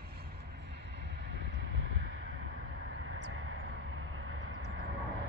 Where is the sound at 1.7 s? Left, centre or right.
Right.